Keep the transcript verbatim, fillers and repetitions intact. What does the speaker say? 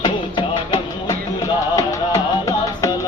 ఓ త్యాగమూర్తులారా.